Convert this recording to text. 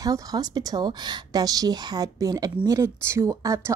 Health Hospital that she had been admitted to after.